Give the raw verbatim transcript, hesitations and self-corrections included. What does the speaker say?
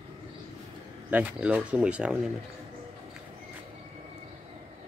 Đây lô số mười sáu anh em ơi.